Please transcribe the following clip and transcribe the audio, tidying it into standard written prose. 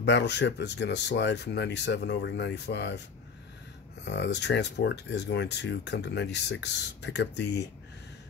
Battleship is going to slide from 97 over to 95. This transport is going to come to 96, pick up the